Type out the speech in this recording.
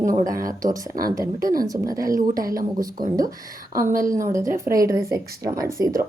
ನೋಡೋಣ, ತೋರಿಸೋಣ ಅಂತ ಅಂದ್ಬಿಟ್ಟು ನಾನು ಸುಮ್ಮನೆ ಅಲ್ಲಿ ಊಟ ಎಲ್ಲ ಮುಗಿಸ್ಕೊಂಡು ಆಮೇಲೆ ನೋಡಿದ್ರೆ fried rice extra ಮಾಡಿಸಿದ್ರು.